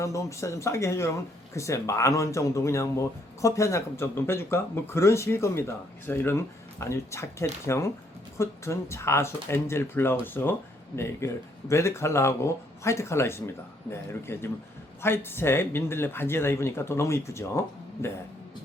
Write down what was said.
너무 비싸, 좀 싸게 해줘라면 글쎄 10,000원 정도 그냥 뭐 커피 한 잔 값 정도 빼줄까? 뭐 그런 식일 겁니다. 그래서 이런 아주 자켓형 코튼 자수 엔젤 블라우스, 네, 이게 레드 컬러하고 화이트 컬러 있습니다. 네, 이렇게 지금 화이트색 민들레 바지에다 입으니까 또 너무 이쁘죠. 네.